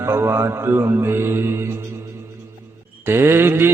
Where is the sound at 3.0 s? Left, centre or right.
Right.